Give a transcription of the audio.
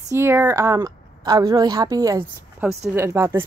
This year, I was really happy. I posted about this.